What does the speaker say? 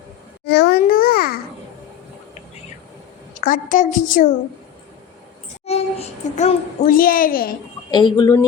বন্ধুরা, কত কিছু এরকম উলিয়ে দেয়। এইগুলো।